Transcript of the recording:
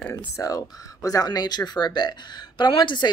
And so was out in nature for a bit. But I wanted to say